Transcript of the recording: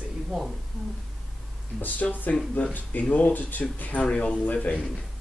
That you want. I still think that in order to carry on living,